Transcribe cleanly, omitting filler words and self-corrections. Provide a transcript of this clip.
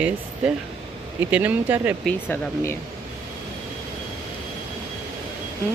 Este. Y tiene mucha repisa también.